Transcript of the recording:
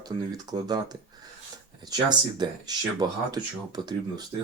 Не відкладати. Час іде, ще багато чого потрібно встигнути.